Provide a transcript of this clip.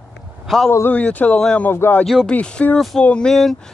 Hallelujah to the Lamb of God. You'll be fearful men.